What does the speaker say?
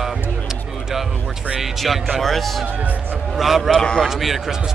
who works for AEG. Chuck Norris. Rob approached me at a Christmas.